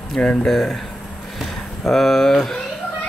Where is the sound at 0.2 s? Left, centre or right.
Left.